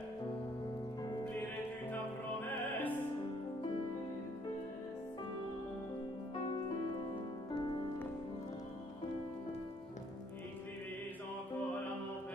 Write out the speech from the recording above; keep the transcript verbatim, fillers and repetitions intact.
Oublierais-tu ta promesse? Écrivez encore à mon père.